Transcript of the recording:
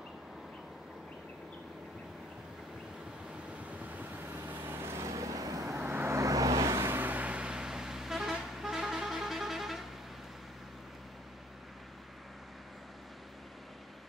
(no speech)